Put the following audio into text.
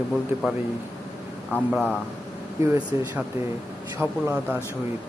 বলতে পারি, আমরা ইউএসএর সাথে সফলতার সহিত।